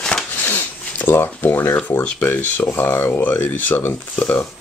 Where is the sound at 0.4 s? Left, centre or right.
Left.